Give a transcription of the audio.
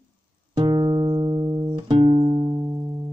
(no speech)